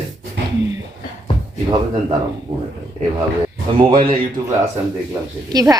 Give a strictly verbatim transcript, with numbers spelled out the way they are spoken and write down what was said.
কিভাবে যেন দাঁড়াও মনে এভাবে মোবাইলে ইউটিউবে আছে, আমি দেখলাম সেটা। কিভাবে?